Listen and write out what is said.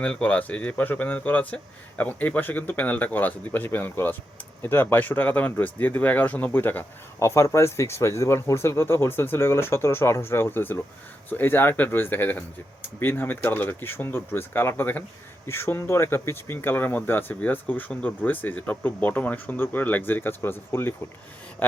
Panel করা আছে, এই যে এই পাশেও প্যানেল করা আছে এবং এই পাশে কিন্তু প্যানেলটা করা আছে, দুই পাশে প্যানেল করা আছে। এটা 2200 টাকা দামের ড্রেস দিয়ে দিব 1190 টাকা, offer price, fixed price. যদি বলেন হোলসেল কত, হোলসেল ছিল এগুলো 1700-1800 টাকা হোলসেল ছিল। সো এই যে আরেকটা ড্রেস দেখাই, দেখেন যে বিন হামিদ কাটালগের কি সুন্দর ড্রেস, কালারটা দেখেন কি সুন্দর একটা পিচ পিঙ্ক কালারের মধ্যে আছে বিয়াস, খুবই সুন্দর ড্রেস। এই যে top to bottom অনেক সুন্দর করে লাক্সারি কাজ করা আছে, ফুললি ফুল।